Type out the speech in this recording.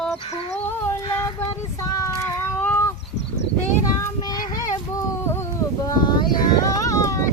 फूल बरसाओ, तेरा महबूब आया।